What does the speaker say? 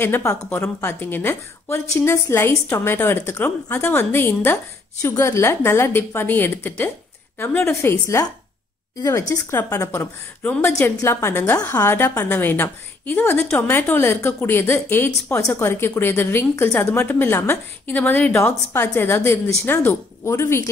என்ன பார்க்க போகிறோம் பார்த்தீங்கன்னா, ஒரு சின்ன ஸ்லைஸ் டொமேட்டோ எடுத்துக்கிறோம். அதை வந்து இந்த சுகரில் நல்லா டிப் பண்ணி எடுத்துட்டு நம்மளோட ஃபேஸில் இதை வச்சு ஸ்க்ரப் பண்ண போகிறோம். ரொம்ப ஜென்டலாக பண்ணுங்க, ஹார்டாக பண்ண வேண்டாம். இது வந்து டொமேட்டோவில் இருக்கக்கூடியது ஏஜ் ஸ்பாட்ஸை குறைக்கக்கூடியது, ரிங்கிள்ஸ், அது மட்டும் இல்லாமல் இந்த மாதிரி டார்க் ஸ்பாட்ஸ் ஏதாவது இருந்துச்சுன்னா அது ஒரு வீக்ல.